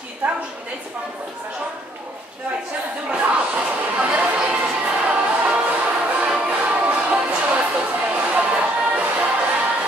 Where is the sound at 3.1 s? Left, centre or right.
Right.